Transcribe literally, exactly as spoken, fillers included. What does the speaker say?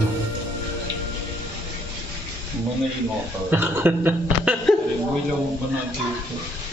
મને એ ન ફાવે. બોલ્યો હું બનાવતી વખતે.